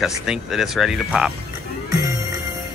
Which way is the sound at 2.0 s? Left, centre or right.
Centre.